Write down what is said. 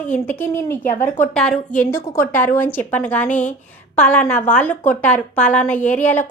ఇంతకీ నిన్ను ఎవరు కొట్టారు, ఎందుకు కొట్టారు అని చెప్పనగానే పలానా వాళ్ళు కొట్టారు, పలానా ఏరియాలో.